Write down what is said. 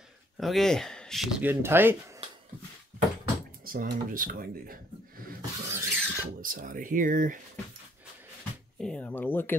Okay, she's good and tight. So I'm just going to pull this out of here. And I'm going to look in.